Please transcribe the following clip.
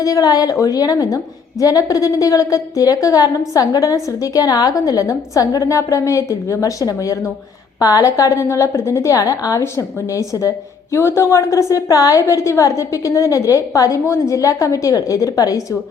പ്രതിനിധികളായാൽ ഒഴിയണമെന്നും ജനപ്രതിനിധികൾക്ക് തിരക്ക് കാരണം സംഘടന ശ്രദ്ധിക്കാനാകുന്നില്ലെന്നും സംഘടനാ പ്രമേയത്തിൽ വിമർശനമുയർന്നു. പാലക്കാട് നിന്നുള്ള പ്രതിനിധിയാണ് ആവശ്യം ഉന്നയിച്ചത്. യൂത്ത് കോൺഗ്രസിൽ പ്രായപരിധി വർദ്ധിപ്പിക്കുന്നതിനെതിരെ 13 ജില്ലാ കമ്മിറ്റികൾ എതിർപ്പറിയിച്ചു.